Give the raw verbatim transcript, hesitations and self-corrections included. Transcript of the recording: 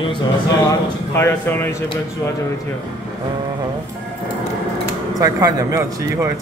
用手要他他要跳那一些分数，他就会跳。嗯哼，再看有没有机会。